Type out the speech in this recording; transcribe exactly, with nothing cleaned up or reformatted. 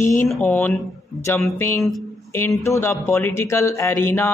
Keen on jumping into the political arena.